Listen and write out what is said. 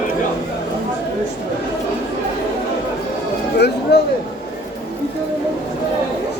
Özgür abi. Bir tane.